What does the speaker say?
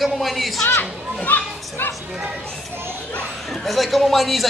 Come on my knees. As I come on my knees,